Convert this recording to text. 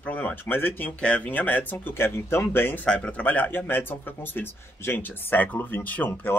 Problemático. Mas aí tem o Kevin e a Madison, que o Kevin também sai pra trabalhar e a Madison fica com os filhos. Gente, século XXI, pelo